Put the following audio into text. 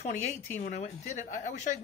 2018 when I went and did it, I wish I